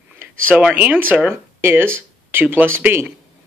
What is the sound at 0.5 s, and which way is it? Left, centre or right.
Speech, right.